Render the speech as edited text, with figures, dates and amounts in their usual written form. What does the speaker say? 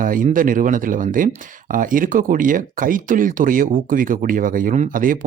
இந்த நிறுவனத்தில் வந்து இருக்கக்கூடிய கைத்தொழில் துறையை ஊக்குவிக்கக்கூடிய வகையிலும் அதே.